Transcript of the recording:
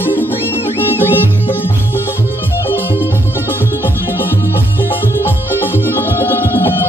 (no speech)